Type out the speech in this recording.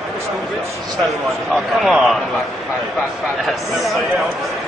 Oh, come on. Yes.